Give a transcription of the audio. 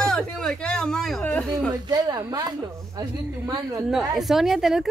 Sin meter la mano. Sin meter la mano. Así tu mano atrás. No, Sonia, tenés que